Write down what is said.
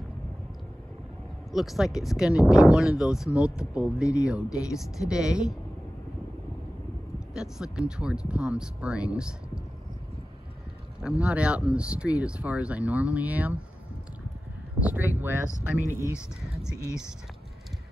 Looks like it's going to be one of those multiple video days today. That's looking towards Palm Springs. I'm not out in the street as far as I normally am. Straight west, I mean east, that's east.